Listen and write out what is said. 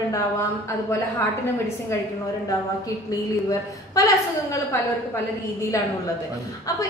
ഉണ്ടാവാം, അതുപോലെ ഹാർട്ടിന് മെഡിസിൻ കഴിക്കുന്നവരുണ്ടാവാം, കിഡ്നി, ലിവർ, പല അസുഖങ്ങൾ പലർക്കും പല രീതിയിലാണ് ഉള്ളത്. അപ്പൊ